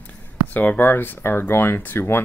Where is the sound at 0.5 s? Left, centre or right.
Left.